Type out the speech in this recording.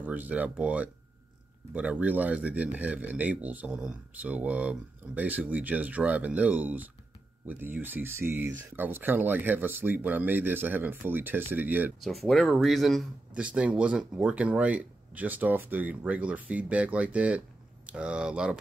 That I bought, but I realized they didn't have enables on them. So I'm basically just driving those with the UCCs. I was kind of like half asleep when I made this. I haven't fully tested it yet. So for whatever reason, this thing wasn't working right just off the regular feedback like that. A lot of